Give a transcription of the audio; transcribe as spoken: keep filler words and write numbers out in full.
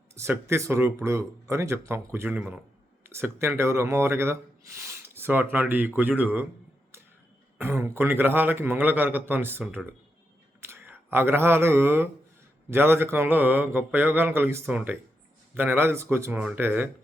శక్తి స్వరూపుడు అని చెప్తాం కుజుడిని మనం. శక్తి అంటే ఎవరు? అమ్మవారే కదా. సో అట్లాంటి ఈ కుజుడు కొన్ని గ్రహాలకి మంగళకారకత్వాన్ని ఇస్తుంటాడు. ఆ గ్రహాలు జాతకంలో గొప్ప యోగాలను కలిగిస్తూ ఉంటాయి. దాన్ని ఎలా తెలుసుకోవచ్చు మనం అంటే.